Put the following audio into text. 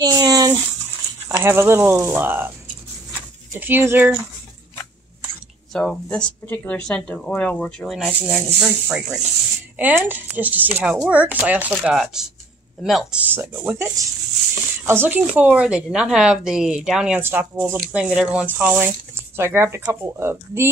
And I have a little diffuser. So this particular scent of oil works really nice in there and it's very fragrant. And just to see how it works, I also got the melts that go with it. I was looking for, they did not have the Downy Unstoppable little thing that everyone's hauling. So I grabbed a couple of these.